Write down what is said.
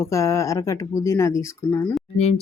ఒక అరకట్ట పుదీనా తీసుకున్నాను. నేను.